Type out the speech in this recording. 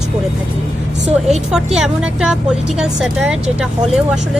করে থাকি। সো 840 এমন একটা পলিটিক্যাল স্যাটায়ার যেটা হলেও আসলে।